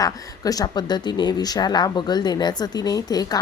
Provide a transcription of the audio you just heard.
कशा पद्धतीने विषयाला बगल देण्याचं तिने इथे काम.